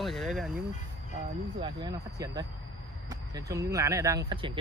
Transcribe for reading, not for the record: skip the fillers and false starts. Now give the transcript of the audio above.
Thì đây là những dự án chúng em đang phát triển đây. Trong những lá này đang phát triển.